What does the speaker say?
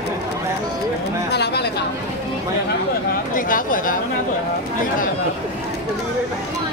น่ารักมากเลยครับ จริงครับสวยครับ สวยครับ จริงครับ